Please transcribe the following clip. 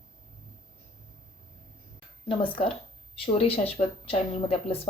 नमस्कार, शौर्य शाश्वत चॅनलमध्ये आपलं स्वागत.